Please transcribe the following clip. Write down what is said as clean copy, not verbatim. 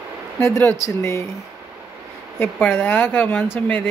నిద్ర వచ్చింది. ఇప్పటిదాకా మంచం మీద.